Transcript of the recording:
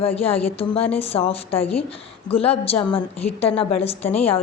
ಹಾಗೆ ತುಂಬಾ ಸಾಫ್ಟಾಗಿ ಗುಲಾಬ್ ಜಾಮೂನ್ ಹಿಟ್ಟನ್ನು ಬಳಸ್ತೇನೆ. ಯಾವ.